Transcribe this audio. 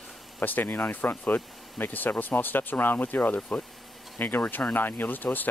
By standing on your front foot, making several small steps around with your other foot. And you can return 9 heel to toe steps.